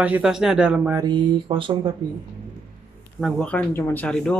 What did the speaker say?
Kapasitasnya ada lemari kosong, tapi karena gua kan cuma sehari doang.